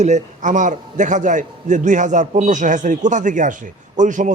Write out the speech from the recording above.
আমার দেখা যায় যে 2000-1500 হ্যাচারি কোথা থেকে আসে? ওই সমস্ত।